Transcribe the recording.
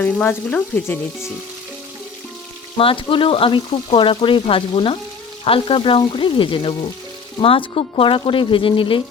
আমি মাছগুলো ভেজে নিচ্ছি। মাছগুলো আমি খুব কড়া করে ভাজবো না, হালকা ব্রাউন করে ভেজে নেব। মাছ খুব কড়া করে ভেজে নিলে